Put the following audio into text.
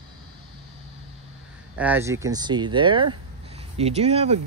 As you can see there, you do have a